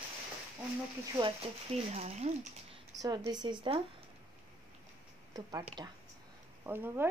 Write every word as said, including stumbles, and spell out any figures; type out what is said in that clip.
অন্য কিছু একটা ফিল হয়। হ্যাঁ, so this is the dupatta all over.